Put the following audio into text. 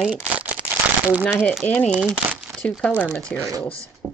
But we've not hit any two color materials.